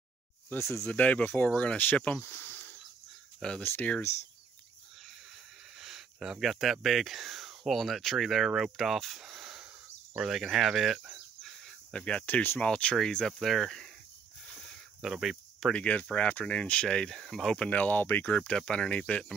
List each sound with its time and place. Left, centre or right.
0.6 s speech: left
0.8 s speech: left
3.3 s speech: centre
5.8 s speech: centre
11.1 s a sound: centre
11.9 s speech: centre
12.3 s speech: left
12.5 s speech: centre
14.5 s a sound: centre
15.7 s speech: left
16.8 s speech: centre
17.6 s speech: left